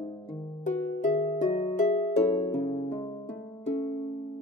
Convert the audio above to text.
(no speech)